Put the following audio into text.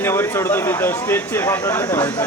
वर चढतो तिथं स्टेजची ठेवायचं.